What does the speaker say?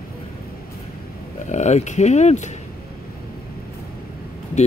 I can't.